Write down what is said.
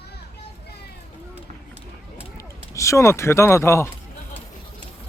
시원아, 대단하다.